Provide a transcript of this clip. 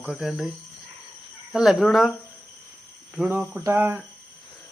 ഒക്കെ ഉണ്ട് അല്ലേ ബ്രൂണോ? ബ്രൂണോ കുട്ടാ.